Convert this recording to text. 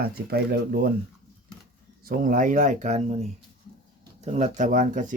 สิไปแล้วด่วน ส่งหลายรายการมื้อนี้ ทั้งรัฐบาลก็สิ